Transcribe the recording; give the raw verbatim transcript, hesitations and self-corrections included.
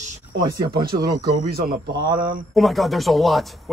Oh, I see a bunch of little gobies on the bottom. Oh my God, there's a lot.